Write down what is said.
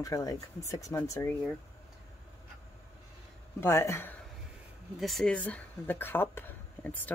For like 6 months or a year. But this is the cup. It's still